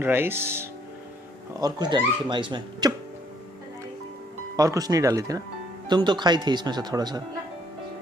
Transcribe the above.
Rice और कुछ डाली थी माँ इसमें, चुप, और कुछ नहीं डाली थी ना? तुम तो खाई थी इसमें से थोड़ा सा।